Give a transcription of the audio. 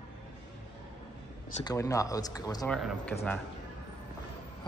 Is it going? Not? Oh, it's going somewhere? Oh, no, I guess not.